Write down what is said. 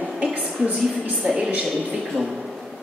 Exklusiv israelische Entwicklung.